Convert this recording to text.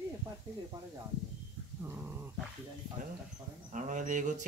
এপার থেকে এপারে যাওয়া যাবে। আমরা খালি এগোচ্ছি।